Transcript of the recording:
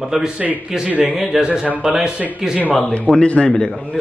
मतलब इससे 21 ही देंगे, जैसे सैंपल है इससे 21 ही माल देंगे, 19 नहीं मिलेगा।